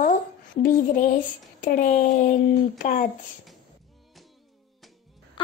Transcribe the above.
O vidres trencats.